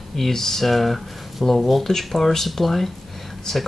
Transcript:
Is low voltage power supply.